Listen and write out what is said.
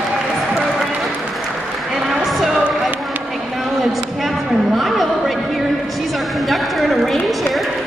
This program. And also, I want to acknowledge Catherine Lyle right here. She's our conductor and arranger.